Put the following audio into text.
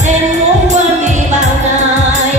Em muốn quên đi bao ngày.